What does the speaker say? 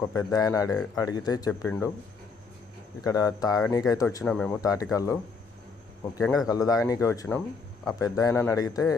ఒక పెద్ద ఆయన అడిగితే చెప్పిండు. ఇక్కడ తాగనీకైతే వచ్చినాం మేము తాటికల్లు. ముఖ్యంగా కళ్ళు తాగనీకే వచ్చినాం. ఆ పెద్ద ఆయనని అడిగితే.